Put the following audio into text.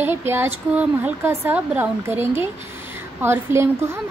है। प्याज को हम हल्का सा ब्राउन करेंगे और फ्लेम को हम